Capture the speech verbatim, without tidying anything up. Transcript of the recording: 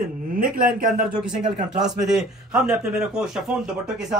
Neck line के अंदर जो कि सिंगल कंट्रास्ट में थे, हमने अपने मेरे को शफोन दुपट्टों के साथ।